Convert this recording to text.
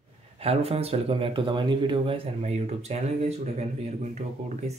Hello friends, welcome back to the my new video guys and my YouTube channel guys. Today when we are going to talk about guys